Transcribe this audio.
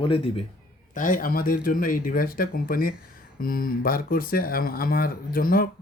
বলে দিবে। তাই আমাদের জন্য এই ডিভাইসটা কোম্পানি বার করছে আমার জন্য।